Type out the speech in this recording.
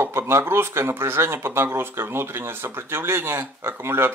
Под нагрузкой, напряжение под нагрузкой, внутреннее сопротивление аккумулятора.